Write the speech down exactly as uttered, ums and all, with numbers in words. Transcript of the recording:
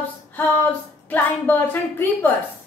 Herbs, climbers and creepers.